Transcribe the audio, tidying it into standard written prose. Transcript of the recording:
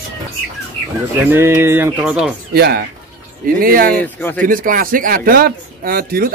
Lanjut, ini yang trotol. Ya. Ini yang jenis klasik ada, dilut.